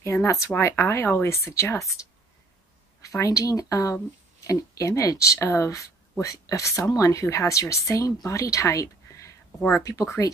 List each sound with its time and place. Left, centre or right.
0.0 s speech: left
3.0 s speech: left